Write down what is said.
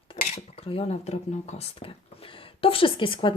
Także pokrojona w drobną kostkę. To wszystkie składniki.